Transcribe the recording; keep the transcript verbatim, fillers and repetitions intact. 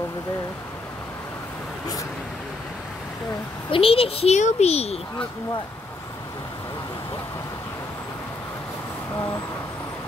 Over there. Sure. We need a Hubie. What? Oh.